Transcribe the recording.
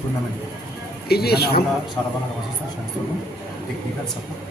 Tournament. এই যে এখানে আমরা সারা বাংলা বাসস্থান সমস্ত রকম টেকনিক্যাল সাপোর্ট।